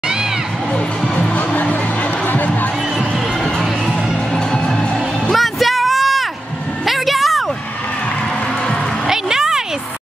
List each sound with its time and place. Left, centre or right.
1.3 s music: left
3.5 s music: centre
4.5 s music: centre
5.3 s a sound: centre
6.9 s music: centre
9.0 s a sound: centre